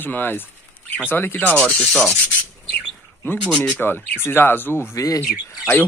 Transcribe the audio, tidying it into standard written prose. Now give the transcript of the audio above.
Demais. Mas olha que da hora, pessoal. Muito bonito, olha. Esses azul, verde. Aí eu